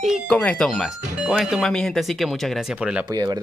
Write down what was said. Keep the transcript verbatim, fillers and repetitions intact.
Y con esto aún más. Con esto más, mi gente, así que muchas gracias por el apoyo, de verdad.